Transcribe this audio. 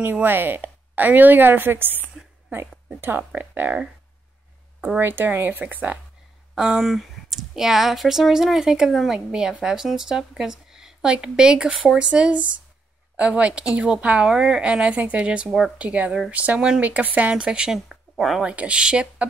Anyway, I really gotta fix, like, the top right there. Right there, I need to fix that. Yeah, for some reason I think of them like BFFs and stuff, because, like, big forces of, like, evil power, and I think they just work together. Someone make a fan fiction or, like, a ship.